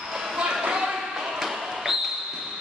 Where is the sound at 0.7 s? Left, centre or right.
Centre.